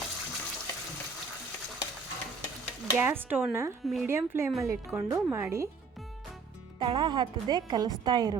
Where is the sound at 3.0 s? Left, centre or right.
Centre.